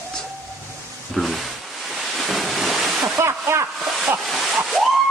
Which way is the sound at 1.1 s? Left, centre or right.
Centre.